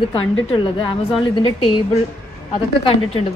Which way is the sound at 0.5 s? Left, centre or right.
Centre.